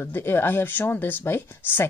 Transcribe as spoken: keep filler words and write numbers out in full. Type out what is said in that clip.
I have shown this by second.